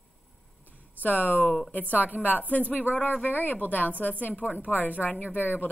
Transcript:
So it's talking about, since we wrote our variable down, so that's the important part, is writing your variable